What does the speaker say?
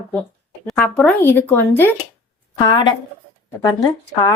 இருக்கும். அப்புறம் இதுக்கு வந்து காடை பாருங்க.